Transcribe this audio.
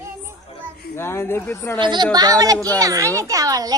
ఆయన తెప్పిస్తున్నాడు, ఆయన బావలకి ఆయన తేవాలి.